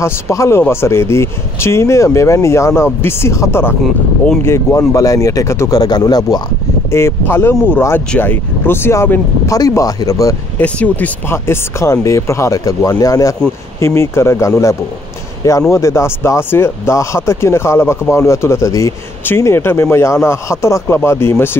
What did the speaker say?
2015 වසරේදී චීනය මෙවැනි යානා 24ක් ඔවුන්ගේ ගුවන් බලඇණියට එකතු කරගනු ලැබුවා. ඒ පළමු රාජ්‍යයයි රුසියාවෙන් පරිබාහිරව Su-35S කාණ්ඩයේ ප්‍රහාරක ගුවන් යානයක් හිමි කර ගනු ලැබුවා. ඒ අනුව 2016 17 කියන කාලවකවානුව ඇතුළතදී චීනයට මෙම යානා හතරක් ලබා දීම.